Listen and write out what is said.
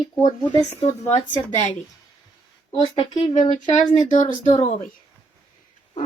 Код буде 129. Ось такий величезний, здоровий.